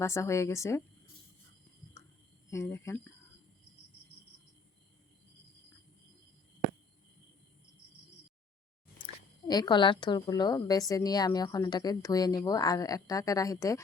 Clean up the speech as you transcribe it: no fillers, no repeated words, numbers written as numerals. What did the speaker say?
বাছা হয়ে গেছে, এই দেখেন। এই কলার থোরগুলো বেছে নিয়ে আমি এখন এটাকে ধুয়ে নেব। আর একটা কেরাহিতে